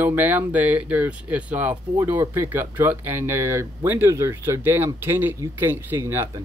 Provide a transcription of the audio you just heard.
No, ma'am, it's a four-door pickup truck, and their windows are so damn tinted you can't see nothing.